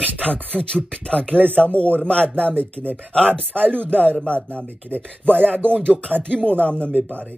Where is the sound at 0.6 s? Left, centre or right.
Centre.